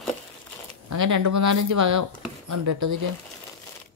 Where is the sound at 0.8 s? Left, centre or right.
Right.